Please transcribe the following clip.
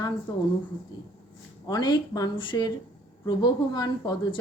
অনুভূতি। অনেক মানুষের প্রবহমান।